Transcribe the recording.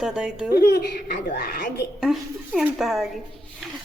ಇದು? ಅದು ಹಾಗೆ. ಎಂತ ಹಾಗೆ?